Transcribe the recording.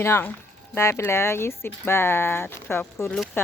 พี่น้อง ได้ไปแล้ว 20 บาท ขอบคุณลูกค้า